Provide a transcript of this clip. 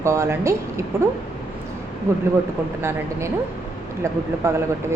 కోవాలండి. ఇప్పుడు గుడ్లు కొట్టుకుంటున్నానండి నేను. ఇట్లా గుడ్లు పగలగొట్టి.